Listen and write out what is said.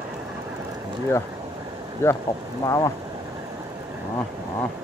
យ៉ាយ៉ាអុកមក។